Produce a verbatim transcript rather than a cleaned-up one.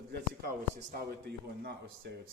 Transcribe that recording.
Для цікавості ставити його на ось цей от.